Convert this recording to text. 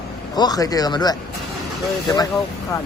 เขาก็เคยเจอกันมาด้วย เคย ใช่ไหม เขาขาด